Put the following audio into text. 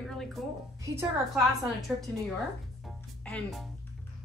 Really cool. He took our class on a trip to New York, and